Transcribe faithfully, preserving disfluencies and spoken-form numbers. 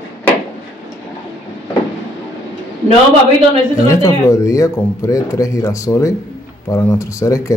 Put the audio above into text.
No, papito, necesito En esta florería compré tres girasoles para nuestros seres queridos.